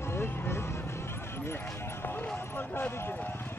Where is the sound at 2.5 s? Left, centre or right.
Left.